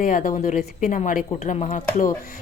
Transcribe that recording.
ಆದ ಒಂದು ರೆಸಿಪಿನ ಮಾಡಿಕೊಟ್ರೆ ಮಕ್ಕಳು.